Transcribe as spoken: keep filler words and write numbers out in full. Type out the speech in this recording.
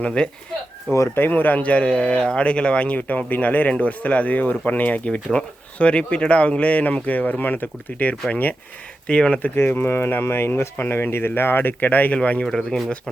ஒரு டைம் ஒரு அஞ்சாறு ஆடுகளை வாங்கி விட்டோம் அப்படின்னாலே ரெண்டு வருஷத்தில் அதுவே ஒரு பண்ணையாக்கி விட்டுரும். ஸோ ரிப்பீட்டடாக அவங்களே நமக்கு வருமானத்தை கொடுத்துக்கிட்டே இருப்பாங்க. தீவனத்துக்கு நம்ம இன்வெஸ்ட் பண்ண வேண்டியதில்லை. ஆடு கிடாய்கள் வாங்கி விடுறதுக்கு இன்வெஸ்ட்.